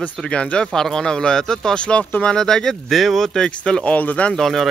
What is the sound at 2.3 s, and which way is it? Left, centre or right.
Speech, centre.